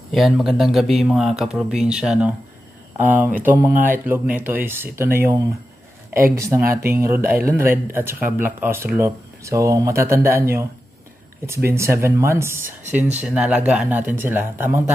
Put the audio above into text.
Yan, magandang gabi mga kaprobinsya, no. Itong mga itlog na ito is, ito na yung eggs ng ating Rhode Island Red at saka Black Australorp. So, matatandaan nyo, it's been 7 months since inalagaan natin sila. Tamang